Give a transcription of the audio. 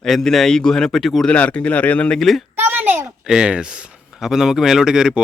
എന്തിനാ ഈ ഗുഹനെ പറ്റി കൂടുതൽ ആർക്കെങ്കിലും അറിയുന്നുണ്ടെങ്കിൽ യെസ്. അപ്പം നമുക്ക് മേലോട്ട് കയറി പോവാം.